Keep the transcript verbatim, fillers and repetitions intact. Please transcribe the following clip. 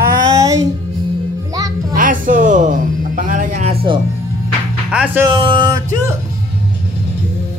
Ay Black Aso. Ang pangalan niya Aso. Aso! Chu!